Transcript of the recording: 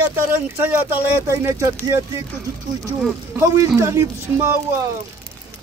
Arantsayat alayataynacha tiya tiya k'uchu k'uchu jawillt'anipxsmawa.